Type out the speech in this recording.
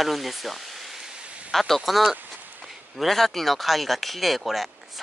あるんですよ。あと、この紫の貝が綺麗、これ。